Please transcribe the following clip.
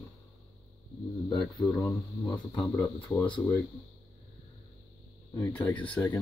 There's the back filter on. Might have to pump it up to twice a week. Only takes a second.